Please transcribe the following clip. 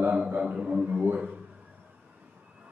Laamu canton on no woori.